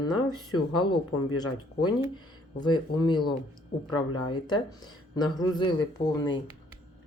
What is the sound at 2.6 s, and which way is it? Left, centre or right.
Speech, centre.